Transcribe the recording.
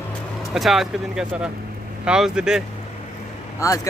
अच्छा, आज का दिन कैसा रहा? How is the day? आज का।